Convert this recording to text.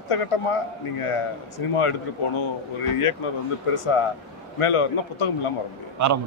அடுத்த கட்டமாக நீங்கள் சினிமாவை எடுத்துகிட்டு போகணும், ஒரு இயக்குனர் வந்து பெருசாக மேலே வரணும்னா புத்தகம் இல்லாமல் வர முடியாது.